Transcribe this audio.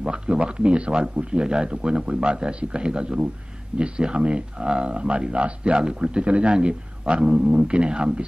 वक्त के वक्त भी ये सवाल पूछ लिया जाए तो कोई ना कोई बात ऐसी कहेगा ज़रूर जिससे हमें हमारी रास्ते आगे खुलते चले जाएंगे और मुमकिन है हम।